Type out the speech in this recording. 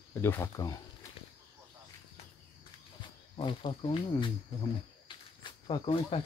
Cadê o facão? Olha, o facão não... O facão está.